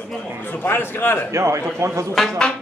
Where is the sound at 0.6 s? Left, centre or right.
Left.